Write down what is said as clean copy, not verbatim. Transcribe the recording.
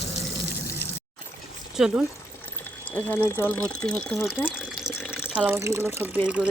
চলুন, এখানে জল ভর্তি হতে হতে থালা বাসনগুলো সব বের করে।